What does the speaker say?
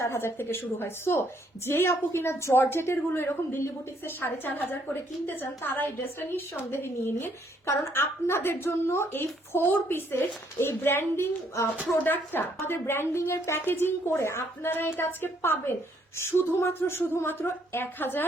4000 থেকে শুরু হয়। সো যেই আপু কিনা জর্জেটের গুলো এরকম দিল্লি বুটিক্সের 4500 করে কিনতে চান, তারা এই ড্রেসটা নিঃসন্দেহে নিয়ে নিন, কারণ আপনাদের জন্য এই 4 পিসের এই ব্র্যান্ডিং প্রোডাক্টটা আমাদের ব্র্যান্ডিং এর প্যাকেজিং করে আপনারা এটা আজকে পাবেন শুধুমাত্র 1000।